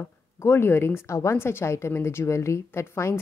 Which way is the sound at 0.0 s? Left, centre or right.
Left.